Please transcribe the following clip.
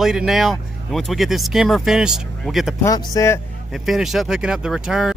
Completed now, and once we get this skimmer finished, we'll get the pump set and finish up hooking up the return.